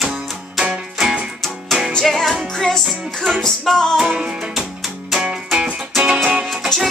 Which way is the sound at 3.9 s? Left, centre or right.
Centre.